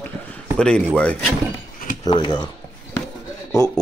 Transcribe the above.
But anyway, here we go. Oh.